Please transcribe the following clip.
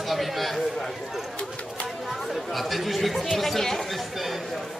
Slavíme. A teď už bych poprosil cyklisty.